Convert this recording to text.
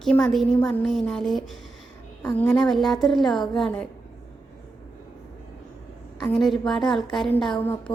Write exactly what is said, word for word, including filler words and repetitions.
മദീനയും പറഞ്ഞു കഴിഞ്ഞാൽ അങ്ങനെ വല്ലാത്തൊരു ലോകമാണ്. അങ്ങനെ ഒരുപാട് ആൾക്കാരുണ്ടാവും. അപ്പോൾ.